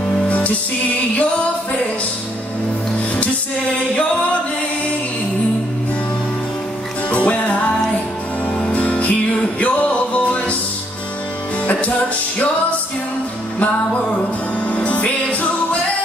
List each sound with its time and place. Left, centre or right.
7.1 s music: left
8.7 s music: left
11.6 s music: left
14.7 s music: left